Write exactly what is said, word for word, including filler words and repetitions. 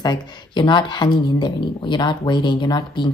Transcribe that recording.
Like, you're not hanging in there anymore. You're not waiting. You're not being